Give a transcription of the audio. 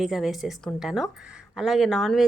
వేసేసుకుంటాను. అలాగే non veg.